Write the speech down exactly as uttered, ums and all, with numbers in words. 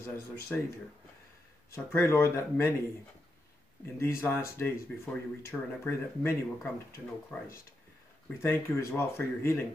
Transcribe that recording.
As their Savior. So I pray, Lord, that many in these last days before you return, I pray that many will come to know Christ. We thank you as well for your healing.